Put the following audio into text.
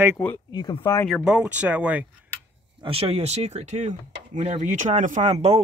Take what you can find your bolts that way. I'll show you a secret too. Whenever you're trying to find bolts,